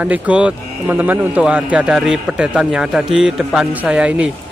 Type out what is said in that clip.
Nego teman-teman untuk harga dari pedetan yang ada di depan saya ini.